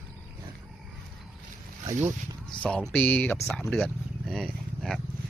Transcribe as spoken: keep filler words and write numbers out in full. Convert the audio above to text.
อายุ สอง ปีกับ สาม เดือนนี่นะครับ